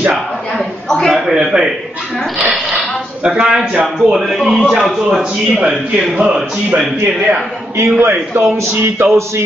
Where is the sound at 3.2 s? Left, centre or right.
Centre.